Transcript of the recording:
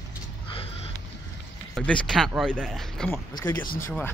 Like this cat right there. Come on, let's go get some straw.